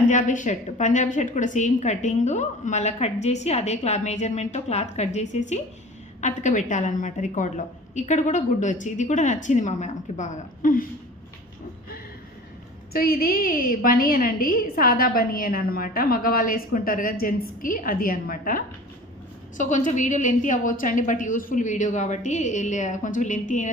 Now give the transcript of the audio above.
Punjabi shirt కూడా same cutting, మళ్ళీ cut చేసి అదే క్లాత్ మెజర్మెంట్తో క్లాత్ కట్ చేసేసి అతకబెట్టాలన్నమాట రికార్డ్లో. ఇక్కడ కూడా గుడ్డు వచ్చి ఇది కూడా నచ్చింది మా మ్యామ్కి బాగా. సో ఇది బనియన్ అండి, సాదా బనియన్ అనమాట. మగవాళ్ళు వేసుకుంటారు కదా జెంట్స్కి, అది అనమాట. సో కొంచెం వీడియో లెంత్ అవ్వచ్చు అండి, but useful video కాబట్టి కొంచెం లెంత్ అయినా.